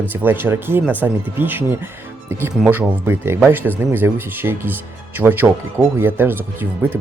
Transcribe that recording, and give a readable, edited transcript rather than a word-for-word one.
Флетчера Кейна, самі типічні, яких ми можемо вбити. Як бачите, з ними з'явився ще якийсь чувачок, якого я теж захотів вбити.